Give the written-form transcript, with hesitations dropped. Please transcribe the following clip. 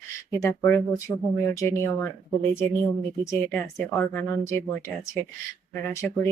তারপরে হচ্ছে হোমিওর যে নিয়মাবলী, যে নিয়ম নীতি যে এটা আছে, অর্গানন যে বইটা আছে, আপনারা আশা করি।